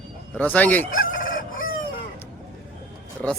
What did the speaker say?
Rasangi.